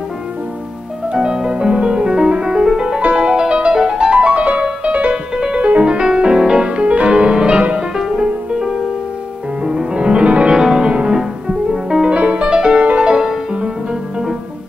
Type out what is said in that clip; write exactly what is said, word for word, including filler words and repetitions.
(no speech)